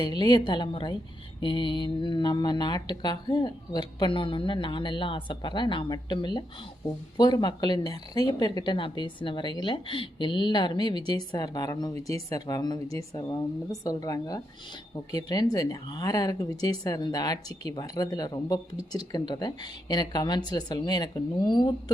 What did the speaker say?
இளைய தலைமுறை நம்ம நாட்டுக்காக ஒர்க் பண்ணணுன்னு நானெல்லாம் ஆசைப்பட்றேன். நான் மட்டும் இல்லை, ஒவ்வொரு மக்களும் நிறைய பேர்கிட்ட நான் பேசின வரையில் எல்லாருமே விஜய் சார் வரணும், விஜய் சார் வரணும், விஜய் சார் வரணும்னு சொல்கிறாங்க. ஓகே ஃப்ரெண்ட்ஸ், யார் யாருக்கு விஜய் சார் இந்த ஆட்சிக்கு வர்றதில் ரொம்ப பிடிச்சிருக்குன்றதை எனக்கு கமெண்ட்ஸில் சொல்லுங்கள். எனக்கு 100.